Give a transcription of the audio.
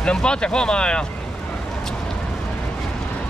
两包食看觅啊。